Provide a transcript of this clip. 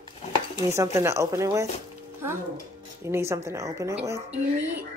You need something to open it with? Huh? You need something to open it with? You need.